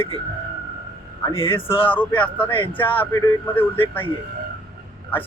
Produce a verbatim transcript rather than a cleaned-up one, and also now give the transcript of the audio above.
आणि हे सह आरोपी असताना यांच्या अफिडेव्हिटमध्ये उल्लेख नाहीये. अशा.